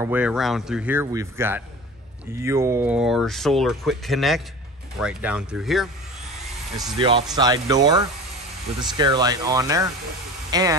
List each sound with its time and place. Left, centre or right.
0.0 s speech: centre
7.0 s speech: centre